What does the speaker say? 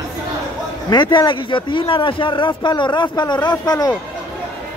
Mete a la guillotina, Rashad, ráspalo, ráspalo, ráspalo.